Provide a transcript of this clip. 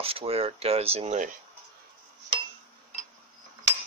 Where it goes in there.